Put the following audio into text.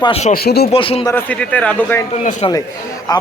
500, শুধু বসুন্ধরা সিটিতে রাদুগা ইন্টারন্যাশনালে।